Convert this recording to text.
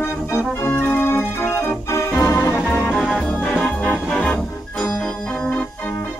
(no speech)